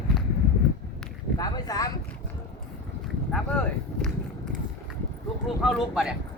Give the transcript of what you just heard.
สามไปสาม สามเอ้ย ลุก ลุก เข้าลุกไปเนี่ย